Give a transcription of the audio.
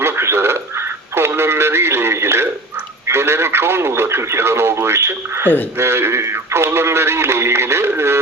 Olmak üzere problemleriyle ilgili üyelerin çoğunluğu da Türkiye'den olduğu için Evet. Problemleriyle ilgili.